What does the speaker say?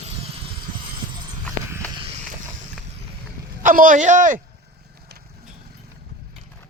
આ મોહી.